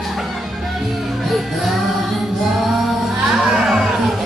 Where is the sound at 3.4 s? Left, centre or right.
Centre.